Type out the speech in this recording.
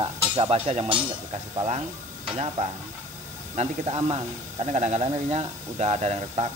Siapa aja yang penting nggak dikasih palang, soalnya apa? Nanti kita aman. Karena kadang-kadang ininya udah ada yang retak.